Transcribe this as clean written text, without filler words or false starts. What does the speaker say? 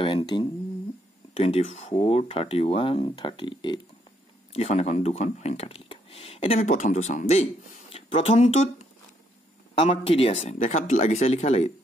17, 24, 31, 38। এইখন এখন দুখন সংখ্যা তালিকা। এতিয়া আমি প্ৰথমটো চাওঁ দেই। প্ৰথমটোত আমাক কি দি আছে? দেখাত লাগিছে লিখা লাগি।